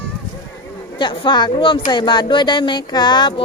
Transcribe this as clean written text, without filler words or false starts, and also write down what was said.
จะฝากร่วมใส่บาตรด้วยได้ไหมครับ